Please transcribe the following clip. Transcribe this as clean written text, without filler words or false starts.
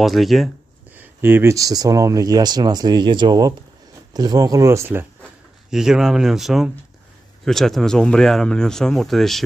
Bo'g'ozligi, yeb ichishi sog'lomligi, yashirmasligiga javob. Telefon qilaverasizlar. 20 million so'm, ko'chatimiz 11,5 million so'm, o'rtada ishi.